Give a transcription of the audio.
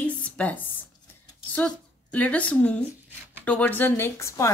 Space. So let us move towards the next part.